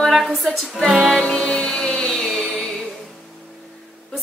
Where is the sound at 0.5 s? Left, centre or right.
Centre.